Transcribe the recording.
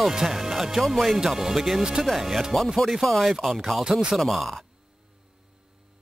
12:10, a John Wayne double begins today at 1:45 on Carlton Cinema.